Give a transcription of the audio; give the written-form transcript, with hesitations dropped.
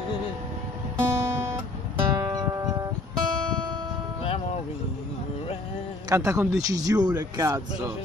Canta con decisione, cazzo.